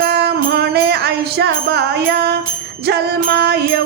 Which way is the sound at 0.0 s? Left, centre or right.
Right.